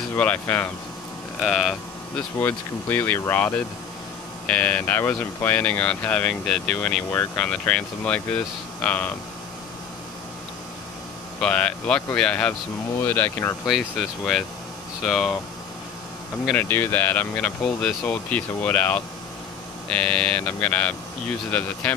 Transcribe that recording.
This is what I found. This wood's completely rotted, and I wasn't planning on having to do any work on the transom like this. But luckily I have some wood I can replace this with, so I'm gonna do that. I'm gonna pull this old piece of wood out and I'm gonna use it as a